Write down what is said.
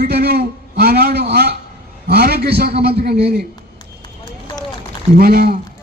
బిడ్డను ఆనాడు ఆరోగ్య శాఖ మంత్రిగా నేనే. ఇవాళ.